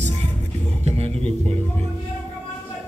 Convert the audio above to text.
Nyasaye maduong'. Kamano Ruoth polo gi piny.